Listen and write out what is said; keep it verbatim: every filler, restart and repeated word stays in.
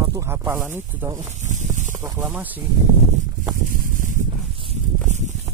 Tuh hafalan itu tau proklamasi.